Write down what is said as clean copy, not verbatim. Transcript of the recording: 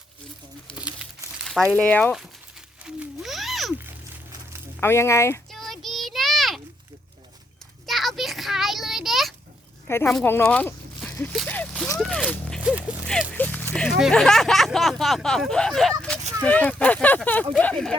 ไปแล้ว เอายังไง เจอดีแน่ จะเอาไปขายเลยเด้ ใครทำของน้อง เอาจะเป็น